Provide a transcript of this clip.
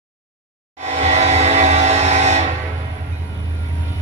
(no speech)